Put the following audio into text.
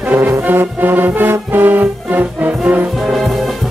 (no speech)